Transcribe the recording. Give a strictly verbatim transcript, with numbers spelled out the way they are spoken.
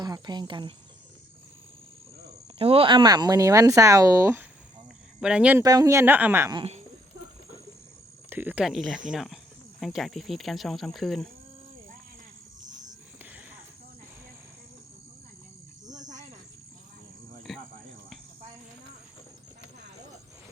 หักแพงกัน โอ้อาหม่ำมื้อนี้วันเสาร์ บ่ได้เงินไปโรงเรียนเนาะอาหม่ำ ถือกันอีกแล้วพี่น้องหลังจากที่พีดกันสองสามคืน